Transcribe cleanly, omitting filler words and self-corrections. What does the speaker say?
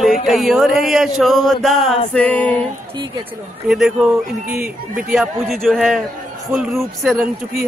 कहियो रे यशोदा से। ठीक है चलो। ये देखो इनकी बिटिया पूजी जो है फुल रूप से रंग चुकी।